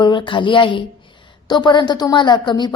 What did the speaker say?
खाली आहे तोपर्यंत तुम्हाला कमी.